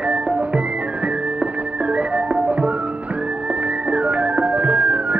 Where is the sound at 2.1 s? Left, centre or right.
Right.